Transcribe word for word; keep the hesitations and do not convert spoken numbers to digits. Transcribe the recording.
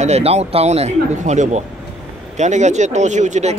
来老头呢，你看到无？今日个这倒手这个。